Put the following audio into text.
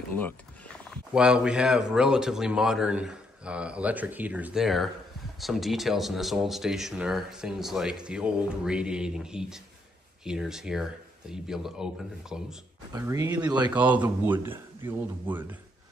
Looked. While we have relatively modern electric heaters there, some details in this old station are things like the old radiating heat heaters here that you'd be able to open and close. I really like all the wood, the old wood.